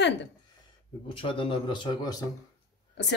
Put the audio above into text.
Efendim. Bu çaydan da biraz çay koyarsan. Sen